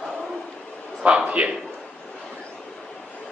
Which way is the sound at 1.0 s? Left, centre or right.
Right.